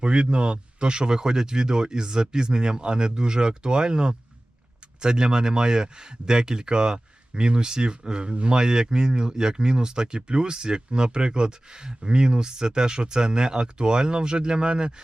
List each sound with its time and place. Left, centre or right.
0.0 s speech: right